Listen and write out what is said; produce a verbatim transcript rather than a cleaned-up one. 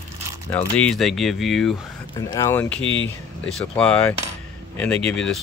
Now these, they give you an Allen key they supply, and they give you this.